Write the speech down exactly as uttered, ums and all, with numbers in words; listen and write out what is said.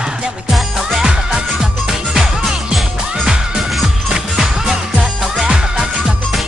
Then we cut a rap about the sucker D J. Then we cut a rap about the sucker D J.